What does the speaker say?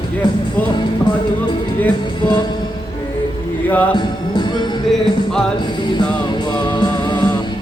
예뻐, 사정없이 예뻐. 애기야, 부를 때 빨리 나와.